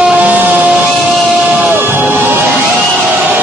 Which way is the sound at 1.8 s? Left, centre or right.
Right.